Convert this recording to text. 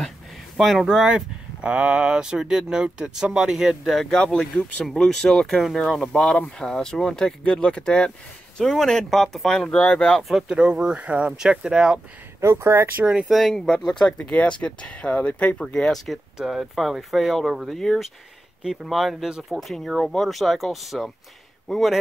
Final drive. So we did note that somebody had gobbledygooked some blue silicone there on the bottom. So we want to take a good look at that. So we went ahead and popped the final drive out, flipped it over, checked it out. No cracks or anything, but it looks like the gasket, the paper gasket, it finally failed over the years. Keep in mind it is a 14-year-old motorcycle, so we went ahead.